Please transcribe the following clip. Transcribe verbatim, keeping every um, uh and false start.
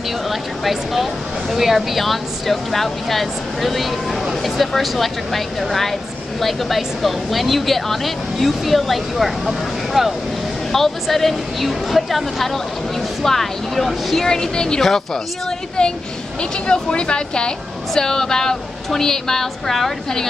New electric bicycle that we are beyond stoked about because really it's the first electric bike that rides like a bicycle. When you get on it, you feel like you are a pro. All of a sudden, you put down the pedal and you fly. You don't hear anything, you don't How fast? feel anything. It can go forty-five K, so about twenty-eight miles per hour, depending on